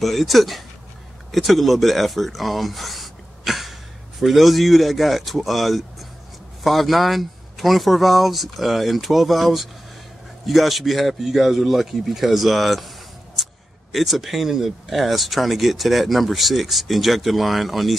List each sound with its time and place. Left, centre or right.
0.0 s speech: centre
13.4 s a sound: centre
13.9 s speech: centre